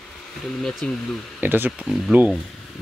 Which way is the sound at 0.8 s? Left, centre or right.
Centre.